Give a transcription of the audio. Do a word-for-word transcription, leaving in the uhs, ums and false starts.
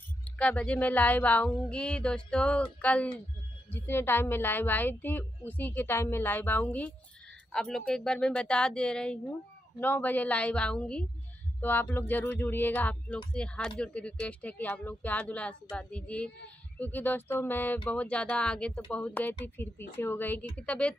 कै बजे मैं लाइव आऊँगी दोस्तों? कल जितने टाइम में लाइव आई थी उसी के टाइम में लाइव आऊँगी। आप लोग को एक बार मैं बता दे रही हूँ, नौ बजे लाइव आऊँगी, तो आप लोग ज़रूर जुड़िएगा। आप लोग से हाथ जोड़ के रिक्वेस्ट है कि आप लोग प्यार दुलार आशीर्वाद दीजिए, क्योंकि दोस्तों मैं बहुत ज़्यादा आगे तो पहुँच गई थी, फिर पीछे हो गई क्योंकि तबीयत।